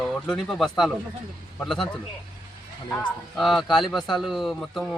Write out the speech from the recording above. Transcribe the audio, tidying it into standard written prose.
వడ్లు నింపే బస్తాలు, వడ్ల సంచులు, ఖాళీ బస్తాలు మొత్తం.